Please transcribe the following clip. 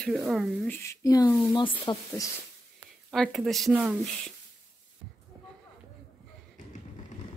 Şöyle örmüş. İnanılmaz tatlış. Arkadaşını örmüş.